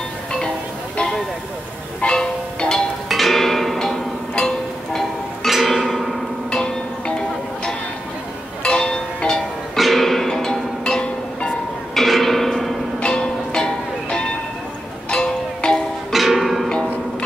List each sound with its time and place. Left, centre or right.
0.9 s a sound: centre
2.0 s music: centre
3.1 s music: centre
6.5 s music: centre
9.8 s music: centre
12.0 s a sound: centre
15.0 s music: centre
16.1 s music: centre